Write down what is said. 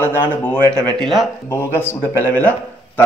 දාන බෝ ඇට වැටිලා බෝගස් උඩ පැලවෙලා.